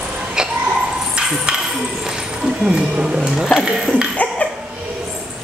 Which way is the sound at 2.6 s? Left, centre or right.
Centre.